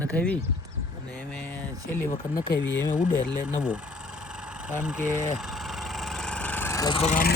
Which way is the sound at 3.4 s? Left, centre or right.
Centre.